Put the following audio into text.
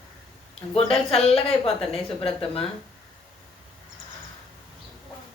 గుడ్డలు చల్లగా అయిపోతున్నాయి సుబ్రతమ్మ.